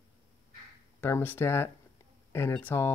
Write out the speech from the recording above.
Thermostat, and it's all